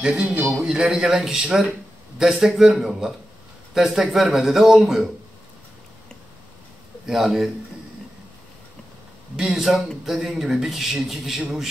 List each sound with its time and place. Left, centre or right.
0.0 s a man's voice: centre
0.4 s a man's voice: right
0.7 s a man's voice: centre
7.1 s a man's voice: centre
9.4 s a man's voice: centre